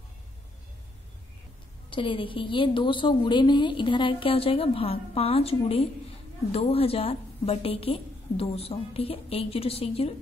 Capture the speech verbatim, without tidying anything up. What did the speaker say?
चलिए देखिए ये दो सौ गुणे में है, इधर आए क्या हो जाएगा भाग, पाँच गुणे दो हजार बटे के दो सौ, ठीक है, एक जीरो से एक जीरो।